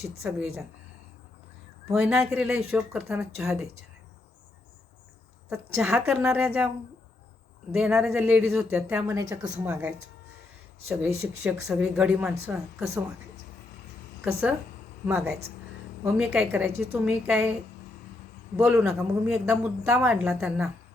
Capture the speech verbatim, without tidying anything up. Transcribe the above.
सगळेजण. महिना अखेरीला हिशोब करताना चहा द्यायचा नाही. तर चहा करणाऱ्या ज्या देणाऱ्या ज्या लेडीज होत्या त्या म्हणायच्या, कसं मागायचं? सगळे शिक्षक, सगळी गडी माणसं, कसं मागायचं, कसं मागायचं? मग मी काय करायची, तुम्ही काय बोलू नका. मग मी एकदा मुद्दा मांडला त्यांना.